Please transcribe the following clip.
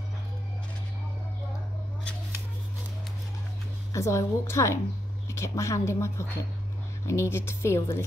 As I walked home, I kept my hand in my pocket. I needed to feel the little